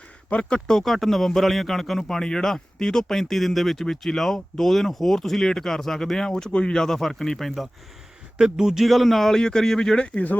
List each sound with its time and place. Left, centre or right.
0.3 s speech: left
0.7 s a man's voice: centre
8.4 s a man's voice: centre